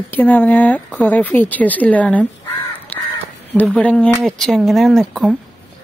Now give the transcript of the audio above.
എന്ന് പറഞ്ഞാൽ കുറേ ഫീച്ചേഴ്സ് ഇല്ലാണ്. ഇതിവിടെ ഇങ്ങനെ വെച്ച് എങ്ങനെ നിൽക്കും.